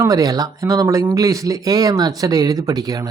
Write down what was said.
വരെയല്ല, ഇന്ന് നമ്മൾ ഇംഗ്ലീഷിൽ എ എന്ന അക്ഷരം എഴുതി പഠിക്കുകയാണ്.